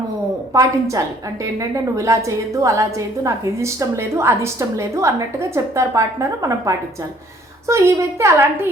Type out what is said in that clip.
పాటించాలి. అంటే ఏంటంటే నువ్వు ఇలా చేయొద్దు, అలా చేయొద్దు, నాకు ఇది ఇష్టం లేదు, అది ఇష్టం లేదు అన్నట్టుగా చెప్తారు పార్ట్నర్, మనం పాటించాలి. సో ఈ వ్యక్తి అలాంటి